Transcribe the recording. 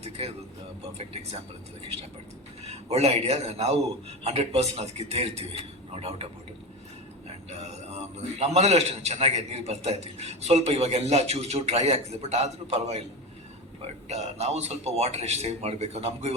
ಅದಕ್ಕೆ ಇದೊಂದು perfect example ಅಂತ ಹೇಳಕ್ಕೆ ಇಷ್ಟಪಡ್ತೀನಿ. ಒಳ್ಳೆ ಐಡಿಯಾ. ನಾವು 100% ಅದಕ್ಕಿದ್ದೇ ಇರ್ತೀವಿ, no doubt about it. And ನಮ್ಮನೇಲೂ ಅಷ್ಟೇ, ಚೆನ್ನಾಗಿ ನೀರು ಬರ್ತಾ ಇರ್ತೀವಿ. ಸ್ವಲ್ಪ ಇವಾಗೆಲ್ಲ ಚೂರು ಚೂರು ಡ್ರೈ ಆಗ್ತಿದೆ, ಬಟ್ ಆದರೂ ಪರವಾಗಿಲ್ಲ. ಬಟ್ ನಾವು ಸ್ವಲ್ಪ ವಾಟರ್ ಎಷ್ಟು ಸೇವ್ ಮಾಡಬೇಕು ನಮಗೂ.